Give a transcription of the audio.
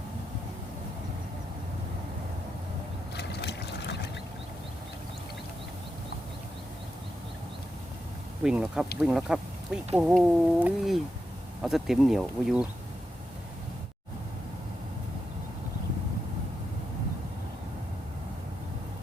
วิ่งแล้วครับ วิ่งแล้วครับ วิ่งโอ้โห เอาซะเต็มเหนียวอยู่